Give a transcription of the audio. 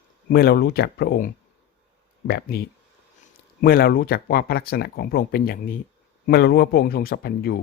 เมื่อเรารู้จักพระองค์ แบบนี้ เมื่อเรารู้จักว่าพระลักษณะของพระองค์เป็นอย่างนี้ เมื่อเรารู้ว่าพระองค์ทรงสัพพัญญู